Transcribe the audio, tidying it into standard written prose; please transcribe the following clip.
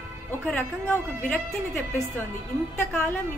ఒక రకంగా ఒక విరక్తిని తెప్పిస్తోంది. ఇంతకాలం.